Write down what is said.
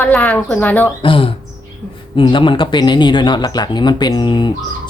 ลางเพิ่นว่าเนาะ เออ แล้วมันก็เป็นไอ้นี่ด้วยเนาะหลักๆนี่มันเป็น